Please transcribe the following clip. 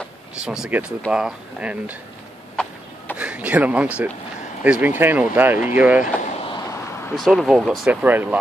Just wants to get to the bar and get amongst it. He's been keen all day. We sort of all got separated.